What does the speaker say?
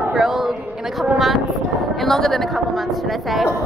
Grill'd in a couple months, in longer than a couple months, should I say.